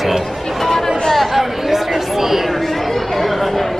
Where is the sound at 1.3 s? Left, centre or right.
Centre.